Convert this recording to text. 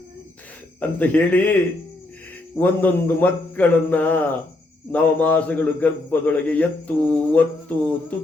ಅಂತ ಹೇಳಿ ಒಂದೊಂದು ಮಕ್ಕಳನ್ನ ನವಮಾಸಗಳು ಗರ್ಭದೊಳಗೆ ಎತ್ತು ಒತ್ತು.